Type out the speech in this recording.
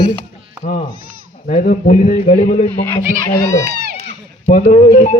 हा, नाही तर पोलिसाची गाडी बोलवून मग म्हणतात काय झालं. 15 ओव्हर.